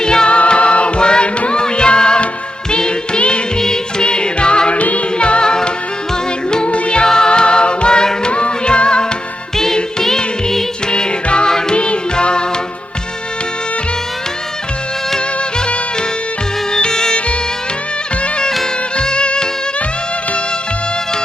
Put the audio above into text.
वर्णूया बेतिनीचे राणीला, वर्णूया वर्णूया बेतिनीचे राणीला.